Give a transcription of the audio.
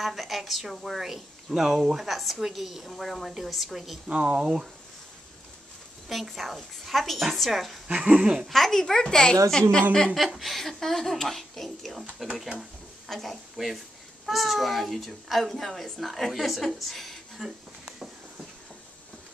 I have extra worry. No. About Squiggy and what I'm going to do with Squiggy. Oh. Thanks, Alex. Happy Easter. Happy birthday. I love you, Mommy. Thank you. Look at the camera. Okay. Wave. Bye. This is going on YouTube. Oh, no, it's not. Oh, yes, it is.